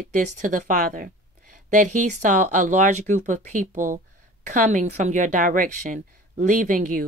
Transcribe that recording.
This to the Father, that he saw a large group of people coming from your direction, leaving you.